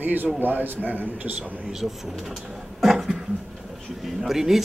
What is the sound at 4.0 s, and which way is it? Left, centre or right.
Speech, centre.